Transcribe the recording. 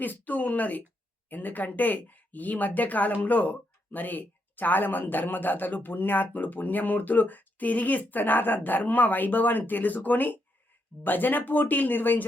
అనిపిస్తూ ఉన్నది. ఎందుకంటే ఈ మధ్య కాలంలో మరి చాలామంది ధర్మదాతలు, పుణ్యాత్ములు, పుణ్యమూర్తులు తిరిగి సనాతన ధర్మ వైభవాన్ని తెలుసుకొని భజన పోటీలు నిర్వహించ.